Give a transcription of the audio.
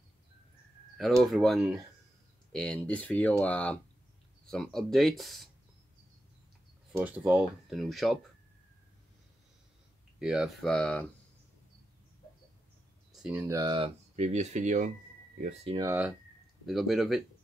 Hello everyone, in this video some updates. First of all, the new shop. You have seen in the previous video, you have seen a little bit of it.